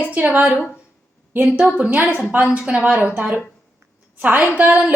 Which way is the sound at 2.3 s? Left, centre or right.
Right.